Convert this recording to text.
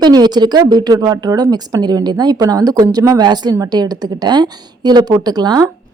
பண்ணி வச்சுருக்க பீட்ரூட் வாட்டரோட மிக்ஸ் பண்ணிட வேண்டியது தான். இப்போ நான் வந்து கொஞ்சமாக வாஸ்லின் மட்டும் எடுத்துக்கிட்டேன். இதில் போட்டுக்கலாம்.